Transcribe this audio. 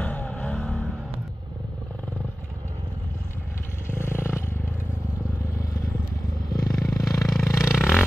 (no speech)